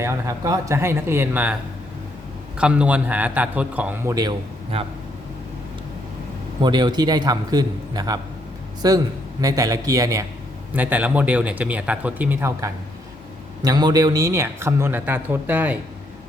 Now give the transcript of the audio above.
แล้วนะครับ ก็จะให้นักเรียนมา คำนวณหาอัตราทดของโมเดลนะครับ โมเดลที่ได้ทำขึ้นนะครับ ซึ่งในแต่ละเกียร์เนี่ยในแต่ละโมเดลเนี่ยจะมีอัตราทดที่ไม่เท่ากัน อย่างโมเดลนี้เนี่ยคำนวณอัตราทดได้